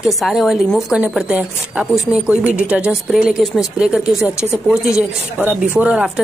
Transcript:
के सारे oil remove करने पड़ते हैं। आप उसमें कोई भी डिटर्जेंट स्प्रे लेके उसमें स्प्रे करके उसे अच्छे से पोंछ दीजिए और आप बिफोर और आफ्टर।